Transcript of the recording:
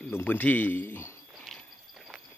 ลงพื้นที่